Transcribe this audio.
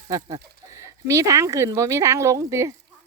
มีทางขึ้นบ่มีทางลงติ